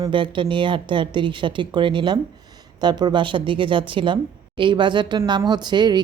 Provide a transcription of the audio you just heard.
ব্যাগটা নিয়ে হাঁটতে হাঁটতে রিক্সা ঠিক করে নিলাম, তারপর বাসার দিকে যাচ্ছিলাম। এই বাজারটার নাম হচ্ছে।